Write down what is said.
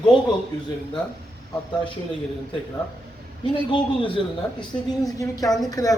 Google üzerinden, hatta şöyle gelelim tekrar. Yine Google üzerinden istediğiniz gibi kendi klavye